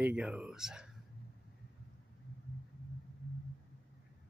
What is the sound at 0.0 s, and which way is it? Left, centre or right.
Speech, centre.